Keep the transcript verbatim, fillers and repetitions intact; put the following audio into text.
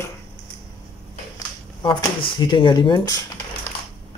After this heating element,